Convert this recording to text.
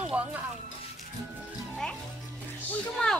Quận. Bé. Đúng không?